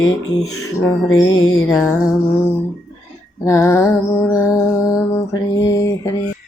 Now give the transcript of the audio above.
Krishna Hare Ram Ram Ram Hare Hare.